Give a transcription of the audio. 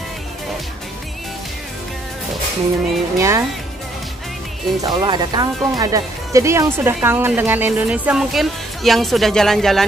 Menu-menunya, insya Allah ada kangkung, ada. Jadi yang sudah kangen dengan Indonesia, mungkin yang sudah jalan-jalan.